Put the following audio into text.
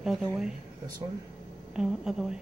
Other way. This one? Other way.